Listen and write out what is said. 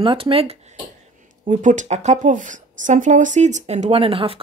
Nutmeg. We put a cup of sunflower seeds and 1.5